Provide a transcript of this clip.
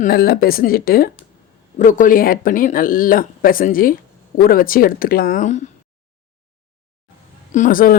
நல்லா பிசைஞ்சிட்டு broccoli add பண்ணி நல்லா பிசைஞ்சு ஊற வச்சு எடுத்துக்கலாம். மசாலா.